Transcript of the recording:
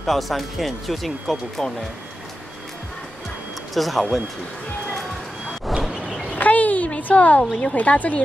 到3片究竟够不够呢？这是好问题。嘿，没错，我们又回到这里。